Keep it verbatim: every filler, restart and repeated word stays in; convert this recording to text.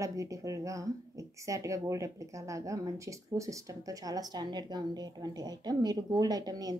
బ్యూటిఫుల్గా ఎగ్జాక్ట్గా gold replica లాగా మంచి స్క్రూ సిస్టమ్తో చాలా స్టాండర్డ్గా ఉండేటువంటి ఐటమ్. మీరు గోల్డ్ ఐటమ్ని.